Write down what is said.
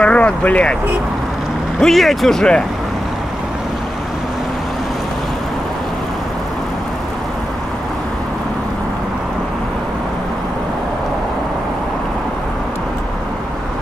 Рот, блядь! Ну едь уже!